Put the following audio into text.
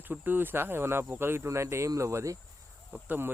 చుట్టూ చూసినా ఏమన్నా పొక్కలు ఇట్లా ఉన్నాయంటే ఏం లేవు, అది మొత్తం.